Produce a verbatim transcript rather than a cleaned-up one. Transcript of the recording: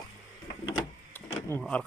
Arka.